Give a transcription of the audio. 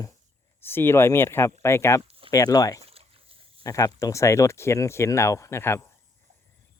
400 เมตรครับ ไปกับ800นะครับต้องใส่รถเข็นเข็นเอานะครับ